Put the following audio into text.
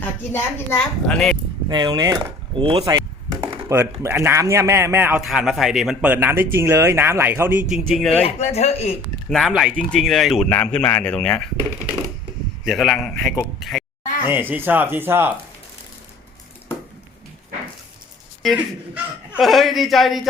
อ่ะกินน้ำกินน้ำ อันนี้นี่ตรงนี้โอ้ใส่ เปิดน้ำเนี่ยแม่เอาถ่านมาใส่ดิมันเปิดน้ำได้จริงเลย น้ำไหลเข้านี่จริง ๆ เลย อยากเลอะเทอะอีก น้ำไหลจริง ๆ เลยดูดน้ำขึ้นมาเนี่ยตรงเนี้ย เดี๋ยวกำลังให้กให้นี่ชี้ชอบชี้ชอบ กินเฮ้ยดีใจดีใจ